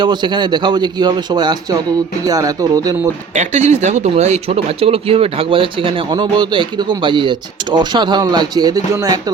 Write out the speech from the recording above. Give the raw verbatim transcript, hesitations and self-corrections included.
যাবো, সেখানে দেখাবো যে কিভাবে সবাই আসছে অত দূর থেকে আর এত রোদের মধ্যে। একটা জিনিস দেখো তোমরা, এই ছোট বাচ্চাগুলো কিভাবে ঢাক বাজাচ্ছে এখানে, অনবরত একই রকম বাজিয়ে যাচ্ছে, অসাধারণ লাগছে। এদের জন্য একটা।